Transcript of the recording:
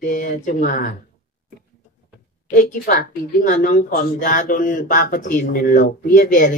Te chunga ei kipapi dinga nong khom jal un Pa Pathen min loupi avel.